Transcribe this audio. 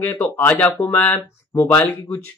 तो आज आपको मैं मोबाइल की कुछ